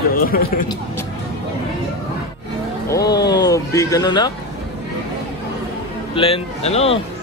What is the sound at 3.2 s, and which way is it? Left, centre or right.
Speech, centre.